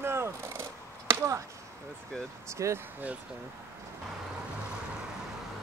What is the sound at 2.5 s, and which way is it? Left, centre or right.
Speech, right.